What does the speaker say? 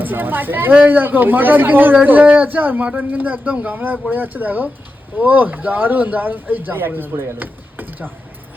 এই দেখো মাটন কিন্তু রেডি হয়ে গেছে, আর মাটন কিন্তু একদম গামলায় পড়ে যাচ্ছে দেখো। ও দারুণ দারুণ। এই যা পড়ে গেল। যা।